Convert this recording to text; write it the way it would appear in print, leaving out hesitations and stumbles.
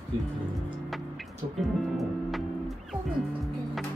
溶けるのかな。多分溶ける。